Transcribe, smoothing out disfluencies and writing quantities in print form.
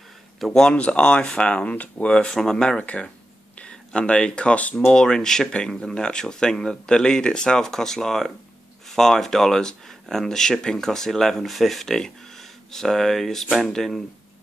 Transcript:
The ones I found were from America, and they cost more in shipping than the actual thing. The lead itself cost like $5 and the shipping costs $11.50. So you're spending